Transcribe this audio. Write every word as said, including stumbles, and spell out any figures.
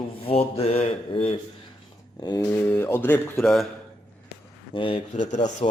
Wody y, y, od ryb, które, y, które teraz są.